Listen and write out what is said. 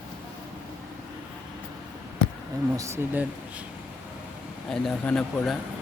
এই মসজিদের এখানে পড়া।